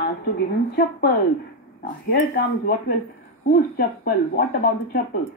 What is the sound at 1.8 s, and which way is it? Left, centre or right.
Speech, left.